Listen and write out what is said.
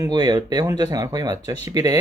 친구의 10배 혼자 생활 거의 맞죠. 11에.